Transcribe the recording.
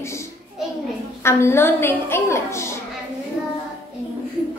English. I'm learning English. I'm learning.